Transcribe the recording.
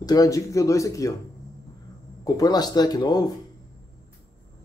Então a dica que eu dou é isso aqui, ó. Comprou Elastec novo.